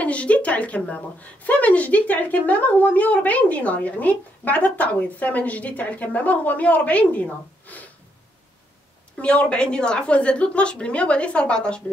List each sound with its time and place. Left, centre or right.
0.0 s a woman's voice: centre
9.1 s a woman's voice: centre